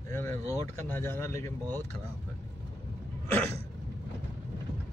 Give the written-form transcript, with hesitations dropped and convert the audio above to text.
Road का नज़ारा लेकिन बहुत ख़राब है।